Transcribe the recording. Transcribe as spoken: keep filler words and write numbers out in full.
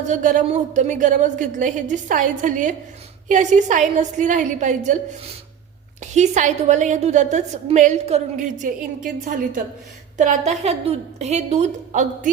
माझं गरम होतं, मी गरमच घेतलं. हे जी साय झाली आहे, ही अशी साय नसली राहिली पाहिजे. ही साय तुम्हाला या दुधातच मेल्ट करून घ्यायची आहे, इन केस झाली तर. तर आता ह्या दूध हे दूध अगदी.